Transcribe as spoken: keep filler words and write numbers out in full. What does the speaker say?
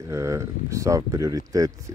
Sav prioritet.